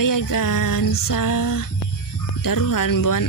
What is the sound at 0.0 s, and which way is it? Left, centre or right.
Music, left.